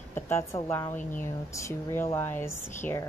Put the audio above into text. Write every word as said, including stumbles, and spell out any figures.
But that's allowing you to realize here.